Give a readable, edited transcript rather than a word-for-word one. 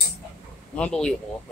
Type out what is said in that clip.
Unbelievable.